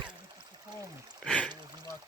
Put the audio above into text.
По-сухому. Було знімати.